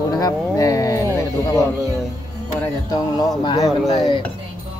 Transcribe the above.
นะครับแน่แล้วก็ดูครับผม เลย ก็น่าจะต้องเลาะมาให้มันได้